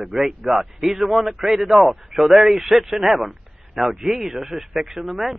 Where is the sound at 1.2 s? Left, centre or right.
Centre.